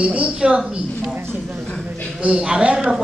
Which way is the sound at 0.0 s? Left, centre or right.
Right.